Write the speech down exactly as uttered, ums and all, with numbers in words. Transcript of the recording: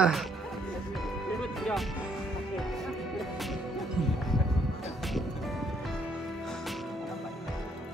Good job.